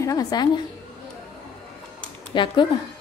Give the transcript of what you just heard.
Rất là sáng nha. Gà cước à.